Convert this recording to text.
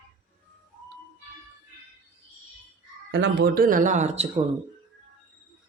எல்லாம் போட்டு நல்லா அரைச்சிக்கணும்.